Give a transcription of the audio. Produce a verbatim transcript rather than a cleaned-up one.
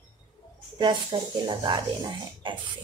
Press करके लगा देना है ऐसे।